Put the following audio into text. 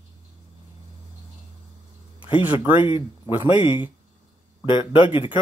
He's agreed with me that Dougie the